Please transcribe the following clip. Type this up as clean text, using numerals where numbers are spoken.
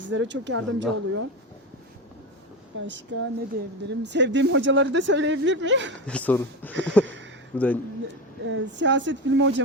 Bizlere çok yardımcı oluyor. Başka ne diyebilirim? Sevdiğim hocaları da söyleyebilir miyim? Sorun. Buradan Siyaset bilimi hocam.